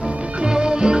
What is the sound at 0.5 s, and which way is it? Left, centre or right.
Music, right.